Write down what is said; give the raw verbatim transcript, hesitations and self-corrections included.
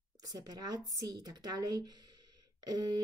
w separacji i tak dalej.